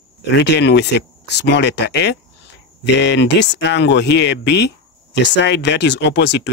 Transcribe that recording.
written with a small letter A. Then this angle here, B, the side that is opposite to